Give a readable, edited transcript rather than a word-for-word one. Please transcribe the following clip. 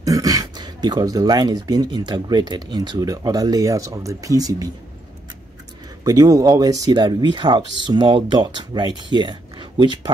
because the line is being integrated into the other layers of the PCB. But you will always see that we have small dot right here, which